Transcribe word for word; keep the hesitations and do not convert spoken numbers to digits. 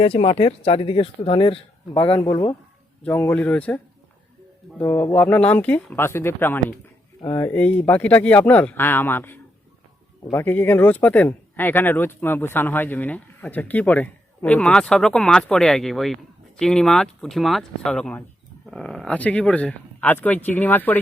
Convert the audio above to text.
আছি মাঠের চারিদিকে শুধু ধানের বাগান বলবো, জঙ্গলই রয়েছে। তো আপনার নাম কি? বাসুদেব প্রামাণিক। আহ, এই বাকিটা কি আপনার? হ্যাঁ, আমার। বাকি কি এখানে রোজ পাতেন? হ্যাঁ, এখানে রোজ বসানো হয় জমিনে। আচ্ছা, কি পড়ে? ওই মাছ, সব রকম মাছ পড়ে আর কি, ওই চিংড়ি মাছ, পুঁটি মাছ, সব রকম মাছ। আহ, আছে কি পড়েছে? আজকে ওই চিংড়ি মাছ পড়ে।